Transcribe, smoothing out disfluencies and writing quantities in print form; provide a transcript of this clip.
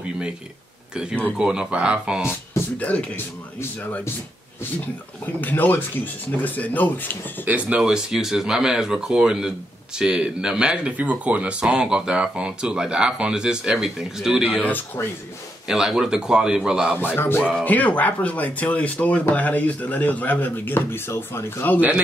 You make it. Because if you recording off an iPhone, you dedicated, man. You just like, no excuses. Nigga said no excuses. It's no excuses. My man's recording the shit. Now imagine if you recording a song off the iPhone too. Like the iPhone is just everything. Studio. Yeah, nah, that's crazy. And like, what if the quality of real life? Like, wow. Hearing rappers like tell their stories about how they used to, like they was rapping at the beginning, be so funny. Cause I was that